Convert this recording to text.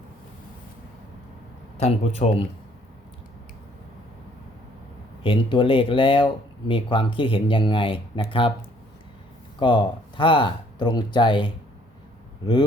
ท่านผู้ชม เห็นตัวเลขแล้วมีความคิดเห็นยังไงนะครับ ก็ถ้าตรงใจ หรือ